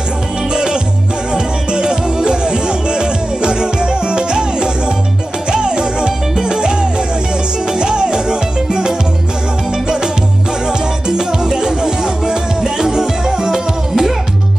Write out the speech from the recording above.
(no speech)